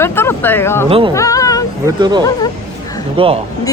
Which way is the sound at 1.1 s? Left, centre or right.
Centre.